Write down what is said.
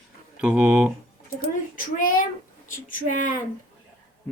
То. Так вони tram чи tramp?